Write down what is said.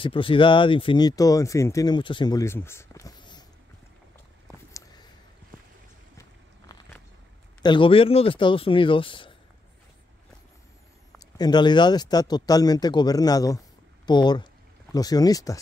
Reciprocidad, infinito, en fin, tiene muchos simbolismos. El gobierno de Estados Unidos en realidad está totalmente gobernado por los sionistas.